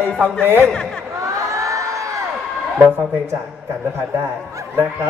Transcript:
ฟังเพลง มาฟังเพลงจากกันนภัทรได้นะครับ